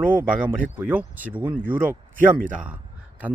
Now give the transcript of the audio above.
마감을 했고요. 지붕은 유럽 귀합니다.